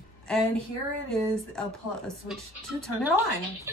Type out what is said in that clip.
And here it is, a switch to turn it on.